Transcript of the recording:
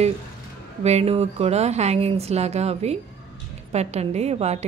వేణువుకు కూడా హ్యాంగింగ్స్ లాగా అవి పెట్టండి. వాటి.